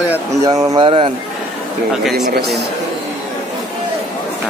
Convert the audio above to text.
Lihat menjelang Lebaran. Tuh, lagi Oke, seperti ini.